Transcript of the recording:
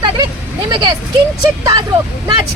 ಇದ್ರಿ. ನಿಮಗೆ ಕಿಂಚಿತ್ತಾದ್ರೂ ನಾಚಿಕೆ.